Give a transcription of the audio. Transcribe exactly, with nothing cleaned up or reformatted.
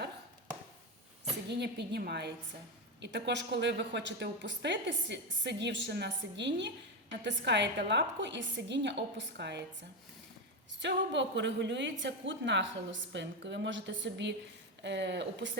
Сидіння піднімається. І також, коли ви хочете опустити, сидівши на сидінні, натискаєте лапку і сидіння опускається. З цього боку регулюється кут нахилу спинки. Ви можете собі е, опустити.